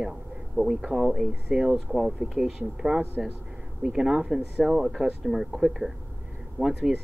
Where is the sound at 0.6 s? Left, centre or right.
Centre.